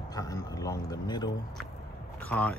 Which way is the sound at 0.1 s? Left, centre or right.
Centre.